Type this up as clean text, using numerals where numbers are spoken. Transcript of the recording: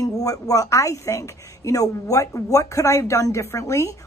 What I think, you know, what could I have done differently?